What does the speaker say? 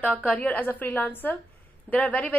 Career as a freelancer. There are very, very